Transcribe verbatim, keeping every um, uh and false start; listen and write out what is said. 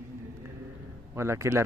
Ojalá que la